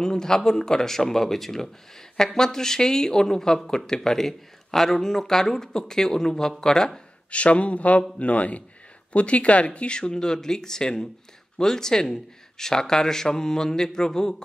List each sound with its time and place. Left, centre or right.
0.0 s speech: centre
7.2 s speech: left; by 14.3 s centre